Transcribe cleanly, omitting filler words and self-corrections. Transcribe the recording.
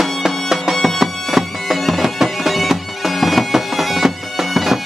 (no speech)